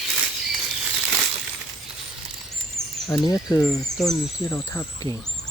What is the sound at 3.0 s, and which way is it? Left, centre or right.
Speech, centre.